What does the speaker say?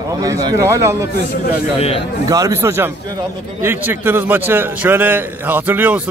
Ama İzmir hala anlatıyor eskiler yani. Garbis hocam, ilk çıktığınız maçı şöyle hatırlıyor musunuz?